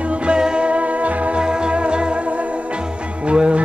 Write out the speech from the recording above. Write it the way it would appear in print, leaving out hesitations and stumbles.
Back when.